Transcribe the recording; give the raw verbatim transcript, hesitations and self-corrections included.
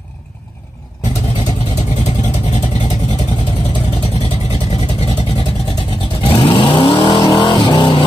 (no speech)